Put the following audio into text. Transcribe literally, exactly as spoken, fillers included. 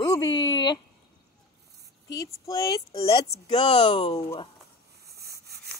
Groovy. Pete's Place, let's go.